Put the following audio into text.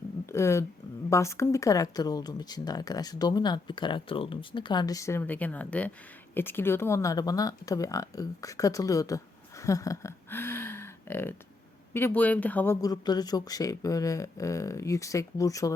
Baskın bir karakter olduğum için de arkadaşlar, dominant bir karakter olduğum için de kardeşlerimi de genelde etkiliyordum. Onlar da bana tabii katılıyordu. Evet. Bir de bu evde hava grupları çok şey böyle yüksek burç olarak.